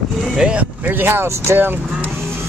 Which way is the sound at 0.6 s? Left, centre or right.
Right.